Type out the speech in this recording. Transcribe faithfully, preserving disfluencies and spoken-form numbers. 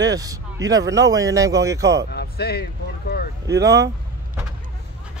This, you never know when your name gonna get called. I'm saying, pull the card. You know?